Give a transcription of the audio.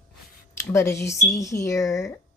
But as you see here,